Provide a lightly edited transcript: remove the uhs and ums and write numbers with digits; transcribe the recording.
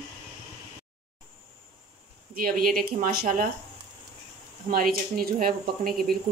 जी अब ये देखिए माशाल्लाह हमारी चटनी जो है वो पकने के बिल्कुल।